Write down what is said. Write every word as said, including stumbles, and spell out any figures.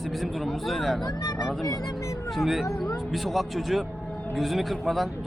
Bizim durumumuz da öyle yani. Anladın mı? Şimdi bir sokak çocuğu gözünü kırpmadan.